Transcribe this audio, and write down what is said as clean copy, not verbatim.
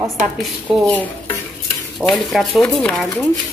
Ó, salpicou óleo pra todo lado.